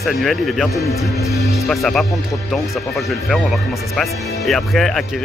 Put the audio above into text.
Annuel, il est bientôt midi. J'espère que ça va pas prendre trop de temps, c'est la première fois que je vais le faire, on va voir comment ça se passe. Et après, acquérir